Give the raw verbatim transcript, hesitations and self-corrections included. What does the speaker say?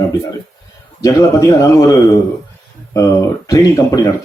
அப்படின்னாரு. ஜென்ரலாக பார்த்தீங்கன்னா நாங்கள் ஒரு ட்ரைனிங் கம்பெனி நடத்துகிறோம்.